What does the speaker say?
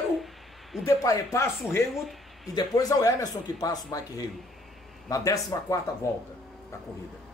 O Depailler passa o Hailwood e depois é o Emerson que passa o Mike Hailwood na 14ª volta da corrida.